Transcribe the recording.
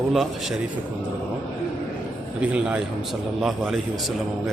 ரவுலா ஷரீஃபுக்கு வந்திருக்கிறோம். நபிகள் நாயகம் ஸல்லல்லாஹு அலைஹி வஸல்லம் அவங்க.